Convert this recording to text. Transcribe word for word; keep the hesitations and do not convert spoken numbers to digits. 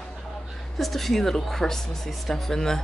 Just a few little Christmassy stuff in the